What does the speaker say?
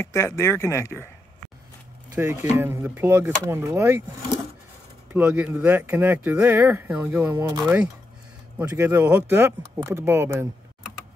That there connector. Take in the plug that's on the light, plug it into that connector there, and only go in one way. Once you get that all hooked up, we'll put the bulb in.